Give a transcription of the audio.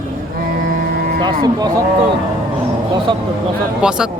475, 75, 75।